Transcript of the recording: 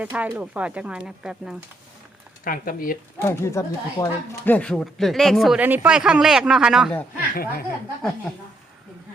ถ่ายรูปพอจังหน่อยนะแป๊บหนึ่ง ข้างตำอิด ข้างที่จับหยิบปล่อยเลขสูตรเลข เลขสูตรอันนี้ปล่อยครั้งแรกเนาะค่ะเนาะ ครั้งแรก ว่าเพื่อนก็ไปไหนเนาะ